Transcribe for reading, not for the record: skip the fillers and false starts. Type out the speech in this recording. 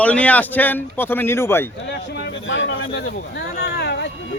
বল নিয়ে আসছেন প্রথমে নীরুভাই।